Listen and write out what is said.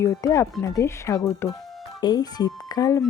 ভিডিওতে আপনাদের স্বাগত। এই শীতকাল।